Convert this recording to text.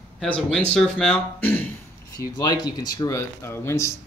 Has a windsurf mount. If you'd like, you can screw a